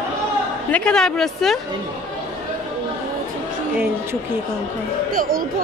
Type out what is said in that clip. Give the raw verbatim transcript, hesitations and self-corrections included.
Ne kadar burası? elli. Çok iyi kanka. Olup.